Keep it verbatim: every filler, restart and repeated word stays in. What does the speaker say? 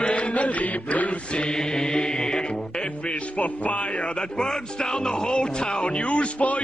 In the deep blue sea. F is for fire that burns down the whole town. Used for